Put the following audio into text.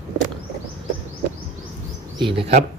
นี่นะครับ